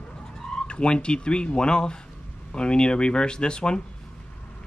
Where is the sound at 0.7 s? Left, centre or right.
Left.